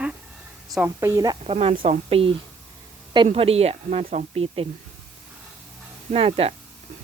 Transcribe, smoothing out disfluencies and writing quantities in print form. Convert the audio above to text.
2 ปีละประมาณ2 ปี เต็มพอดีอะประมาณ2 ปีเต็ม น่าจะ